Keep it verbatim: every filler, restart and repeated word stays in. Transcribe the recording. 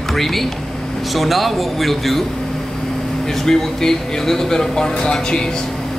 Creamy. So now what we'll do is we will take a little bit of Parmesan cheese.